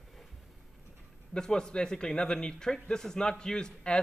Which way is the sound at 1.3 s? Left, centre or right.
Centre.